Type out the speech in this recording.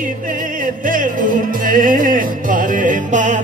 Δεν θέλουνε, πάρε.